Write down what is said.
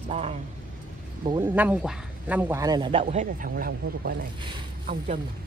3, 4, 5 quả. 5 quả này là đậu hết rồi, thòng lòng thôi quả này. Ong châm này.